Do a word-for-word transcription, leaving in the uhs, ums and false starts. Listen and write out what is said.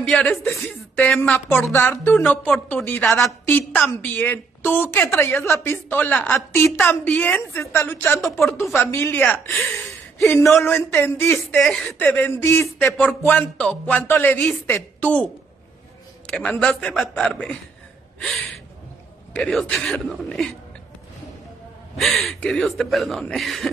Cambiar este sistema, por darte una oportunidad a ti también. Tú que traías la pistola, a ti también se está luchando por tu familia. Y no lo entendiste, te vendiste. ¿Por cuánto? ¿Cuánto le diste tú? Que mandaste matarme. Que Dios te perdone. Que Dios te perdone.